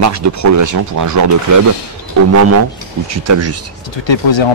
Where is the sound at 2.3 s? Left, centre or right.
Right.